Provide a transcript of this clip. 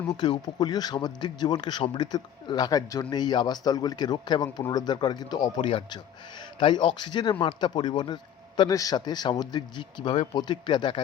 মুখে উপকূলীয় সামুদ্রিক জীবনকে সমৃদ্ধ রাখার জন্য এই আবাসস্থলগুলিকে রক্ষা এবং পুনরুদ্ধার করা কিন্তু অপরিহার্য। তাই অক্সিজেনের মাত্রা পরিবর্তনের সাথে সামুদ্রিক জীব কীভাবে প্রতিক্রিয়া দেখায়।